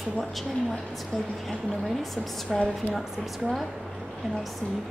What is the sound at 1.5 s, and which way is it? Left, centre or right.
A woman's voice, centre.